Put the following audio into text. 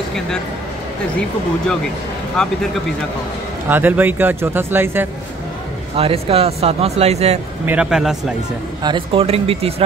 इसके अंदर तहज़ीब को भूल जाओगे, आप इधर का पिज़्ज़ा खाओ। आदिल भाई का चौथा स्लाइस है, आरिस का सातवां स्लाइस है, मेरा पहला स्लाइस है। आरिस कोल्ड ड्रिंक भी तीसरा।